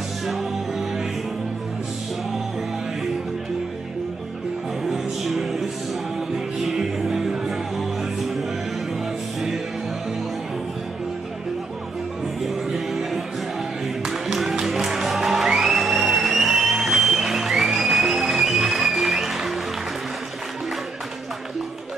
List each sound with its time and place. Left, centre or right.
0.3 s music: centre
4.8 s music: centre
12.4 s music: centre